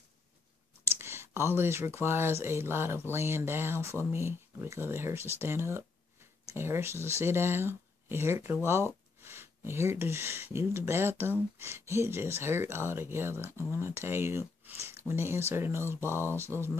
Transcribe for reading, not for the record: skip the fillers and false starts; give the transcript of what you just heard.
All of this requires a lot of laying down for me because it hurts to stand up. It hurts to sit down. It hurts to walk. It hurt to use the bathroom. It just hurt altogether. And when I tell you, when they inserted those balls, those